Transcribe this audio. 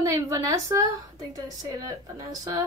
Named Vanessa. I think they say that Vanessa.